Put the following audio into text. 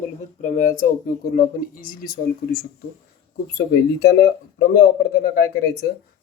मूलभूत प्रमेयाचा उपयोग करून आपण इझिली सॉल्व्ह करू शकतो. खूप सोपं आहे. लिहिताना, प्रमेय वापरताना काय करायचं?